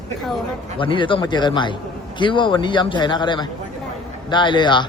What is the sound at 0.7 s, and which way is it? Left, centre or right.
A man's voice, centre.